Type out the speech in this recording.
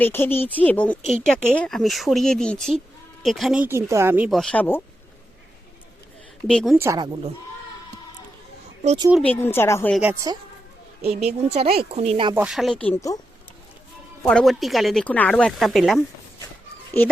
রেখে দিয়েছি এবং এইটাকে আমি সরিয়ে দিয়েছি। এখানেই কিন্তু আমি বসাবো বেগুন চারাগুলো। প্রচুর বেগুন চারা হয়ে গেছে। এই বেগুন চারা এক্ষুনি না বসালে কিন্তু পরবর্তীকালে দেখুন আরও একটা পেলাম।